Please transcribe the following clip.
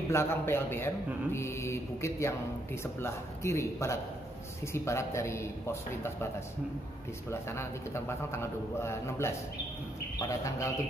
Belakang PLBN, di bukit yang di sebelah kiri barat, sisi barat dari pos lintas batas. Di sebelah sana nanti kita pasang tanggal 16. Pada tanggal